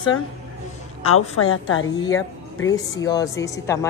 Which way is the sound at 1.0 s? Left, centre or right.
Left.